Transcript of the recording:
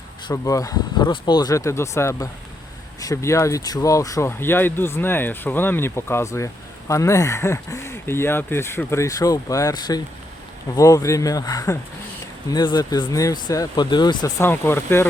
Щоб розположити до себе, щоб я відчував, що я йду з нею, що вона мені показує, а не я прийшов перший вовремя, не запізнився, подивився сам квартиру.